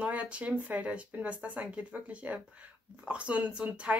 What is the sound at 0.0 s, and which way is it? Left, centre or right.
Speech, centre.